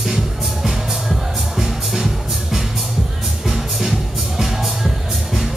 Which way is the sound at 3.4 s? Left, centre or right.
Centre.